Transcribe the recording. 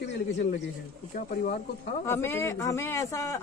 Allegation लगे हैं, तो क्या परिवार को था? हमें ऐसा।